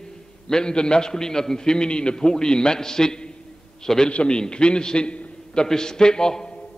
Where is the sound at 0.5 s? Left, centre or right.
Centre.